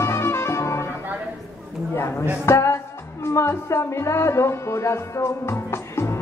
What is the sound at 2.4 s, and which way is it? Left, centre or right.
Speech, left.